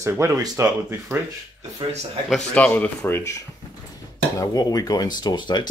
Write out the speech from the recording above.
So where do we start with the fridge? The fridge, the Hager fridge. Let's start with the fridge. Now, what have we got in store today?